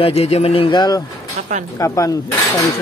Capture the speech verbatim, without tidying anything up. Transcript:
J J meninggal Kapan? Kapan?